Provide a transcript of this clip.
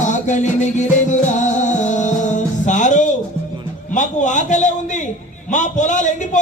ఆకలి మిగిలెనురా. సారు, మాకు ఆకలే ఉంది, మా పొలాలు ఎండిపో.